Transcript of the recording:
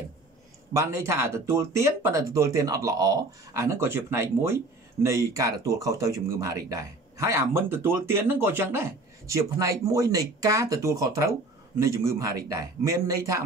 បានន័យថាទទួលទាន ប៉ុន្តែទទួលទានអត់ល្អ អាហ្នឹងក៏ជាផ្នែកមួយនៃការទទួលខុសត្រូវជំងឺមហារីកដែរ។ ហើយអាមិនទទួលទានហ្នឹងក៏ចឹងដែរ ជាផ្នែកមួយនៃការទទួលខុសត្រូវនៃជំងឺមហារីកដែរ។ មានន័យថា